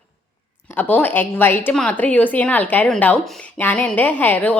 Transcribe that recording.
അപ്പോൾ egg white മാത്രം use ചെയ്യുന്ന ആൾക്കാരുണ്ടാവും. ഞാൻ എന്റെ ഹെയർ